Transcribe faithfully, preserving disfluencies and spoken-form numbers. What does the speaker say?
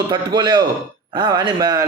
తట్టుకోలేవు అని.